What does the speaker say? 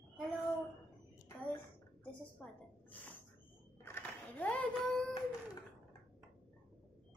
Hello guys, this is Spider. Dragon.